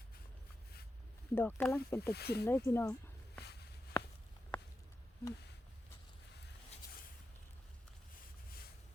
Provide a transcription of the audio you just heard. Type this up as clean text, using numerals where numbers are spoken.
ดอกกำลังเป็นตะกินเลยพี่น้อง